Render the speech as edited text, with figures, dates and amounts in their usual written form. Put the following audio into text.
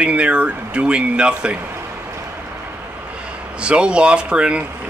There doing nothing. Zoe Lofgren